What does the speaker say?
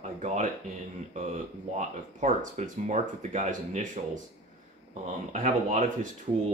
I got it in a lot of parts, but it's marked with the guy's initials. I have a lot of his tools.